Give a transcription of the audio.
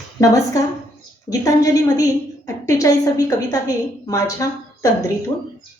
नमस्कार. गीतांजलीमधील 48वी कविता आहे माझ्या तंद्रीतून.